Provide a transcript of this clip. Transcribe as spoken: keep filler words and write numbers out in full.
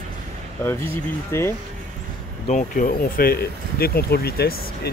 Euh, visibilité, donc euh, on fait des contrôles vitesse et